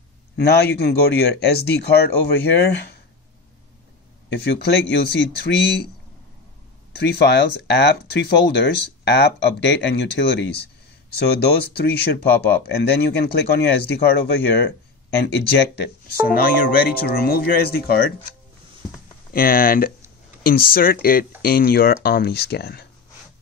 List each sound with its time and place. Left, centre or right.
0.4 s speech: left
4.5 s speech: left
7.0 s speech: left
11.7 s speech: left
19.3 s speech: left